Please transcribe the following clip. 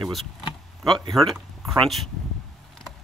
It was, oh, you heard it? Crunch.